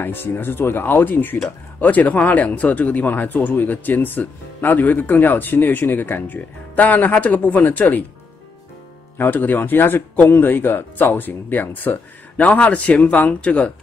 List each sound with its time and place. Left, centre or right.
0.0 s speech: left
9.2 s speech: left